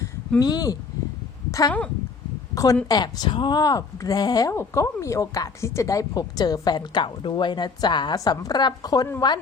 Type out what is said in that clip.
มี ทั้งคนแอบชอบแล้วก็มีโอกาสที่จะได้พบเจอแฟนเก่าด้วยนะจ๊ะสำหรับคนวัน